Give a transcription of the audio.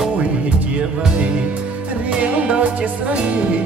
ជាអ្វីរៀងដូចជាស្រី។